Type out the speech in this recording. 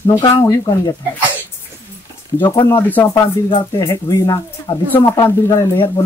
ᱱᱚᱝᱠᱟ ᱦᱚᱸ ᱦᱩᱭᱩᱜ ᱠᱟᱱ ᱜᱮᱭᱟ ᱛᱟᱦᱮᱸᱫ᱾ ᱡᱚᱠᱷᱚᱱ ᱱᱚᱣᱟ ᱫᱤᱥᱚᱢ ᱦᱟᱯᱲᱟᱢ ᱵᱤᱨ ᱜᱟᱲ ᱛᱮ ᱦᱮᱡ ᱦᱩᱭᱮᱱᱟ ᱟᱨ ᱫᱤᱥᱚᱢ ᱦᱟᱯᱲᱟᱢ ᱵᱤᱨ ᱜᱟᱲᱮ ᱞᱟᱹᱭᱟᱫ ᱵᱚᱱᱟ᱾